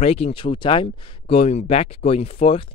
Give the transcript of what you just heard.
Breaking through time, going back, going forth.